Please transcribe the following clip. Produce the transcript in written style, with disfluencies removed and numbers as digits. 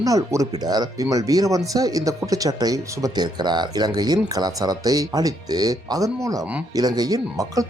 முன்னாள் உறுப்பினர் விமல் வீரவன்ச இந்த குற்றச்சாட்டை சுமத்தியிருக்கிறார். இலங்கையின் கலாச்சாரத்தை அழித்து அதன் மூலம் இலங்கையின் மக்கள்